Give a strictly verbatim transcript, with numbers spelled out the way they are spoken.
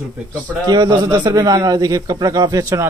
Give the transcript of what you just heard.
रुपये कपड़ा हाथ लगा केवल दो सौ दस रुपये में आने देखिए, वाला। देखिए कपड़ा काफी अच्छा।